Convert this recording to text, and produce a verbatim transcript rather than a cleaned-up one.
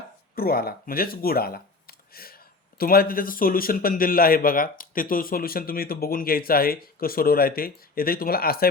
True आला, म्हणजेच good आला. तुम्हाला इथे त्याचं सोल्युशन पण दिलेलं आहे बघा. ते तो सोल्युशन तुम्ही इथं बघून घ्यायचं आहे, कसं सोडवलं आहे ते. येथे तुम्हाला असाय.